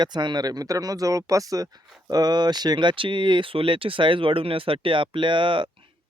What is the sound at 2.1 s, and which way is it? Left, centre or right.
Speech, right.